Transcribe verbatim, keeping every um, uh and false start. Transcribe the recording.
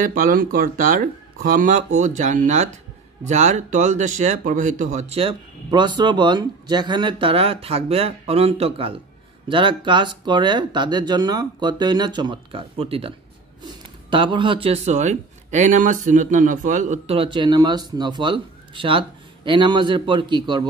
পালনকর্তার ক্ষমা ও জান্নাত, যার তলদেশে প্রবাহিত হচ্ছে প্রস্রবণ, যেখানে তারা থাকবে অনন্তকাল। যারা কাজ করে তাদের জন্য কতই না চমৎকার প্রতিদান। তারপর হচ্ছে ছয়, এই নামাজ সুন্নত না নফল? উত্তর হচ্ছে এই নামাজ নফল। সাত, এই নামাজের পর কি করব?